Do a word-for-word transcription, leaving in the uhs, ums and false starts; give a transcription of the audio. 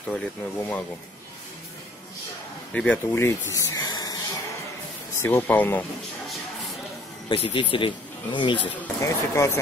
Туалетную бумагу. Ребята, улейтесь. Всего полно. Посетителей, ну, мизер. Ну и ситуация.